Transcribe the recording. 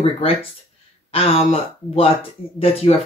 Regret what that you have.